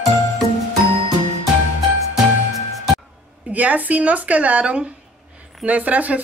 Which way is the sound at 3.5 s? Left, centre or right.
Right.